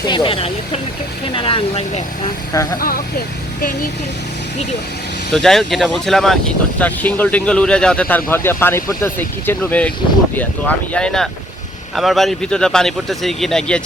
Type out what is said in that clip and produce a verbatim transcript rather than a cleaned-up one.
Camera, you turn the camera on like that. Huh? হ্যাঁ হ্যাঁ। Oh, okay. Then you can video. তো যাই হোক, যেটা বলছিলাম আর কি, তো তার সিঙ্গল টিঙ্গল উড়ে যাওয়াতে তার ঘর দিয়ে পানি পড়তেছে কিচেন রুমের উপর দিয়ে। তো আমি জানি না আমার বাড়ির ভিতরে পানি পড়তেছে কি না, গিয়ে।